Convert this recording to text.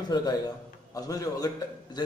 फर्क आएगा। आप समझ रहे हो? अगर।